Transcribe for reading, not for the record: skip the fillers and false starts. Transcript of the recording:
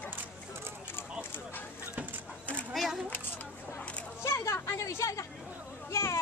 哎呀，笑一个，安小雨笑一个，耶！